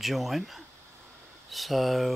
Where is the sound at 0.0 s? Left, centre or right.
Centre.